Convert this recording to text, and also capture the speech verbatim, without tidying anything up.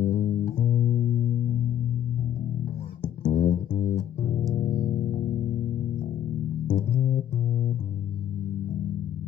(no speech)